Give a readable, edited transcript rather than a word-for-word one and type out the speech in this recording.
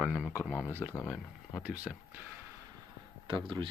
Кормами зерновими. От і все. Так, друзі.